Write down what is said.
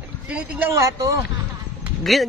Tinitignan ko nga to.